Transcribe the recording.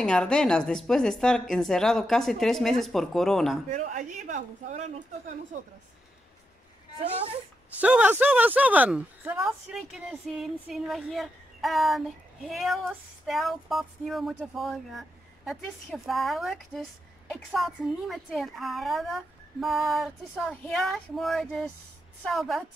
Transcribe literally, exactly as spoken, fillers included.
En Ardenas, después de estar encerrado casi tres meses por corona. Pero allí vamos, ahora nos toca a nosotras. Zoals, Suban, suban, suban. Zoals jullie kunnen zien, zien we hier een hele steil pad die we moeten volgen. Het is gevaarlijk, dus ik zal het niet meteen aanraden. Maar het is wel heel erg mooi, dus het zou wel.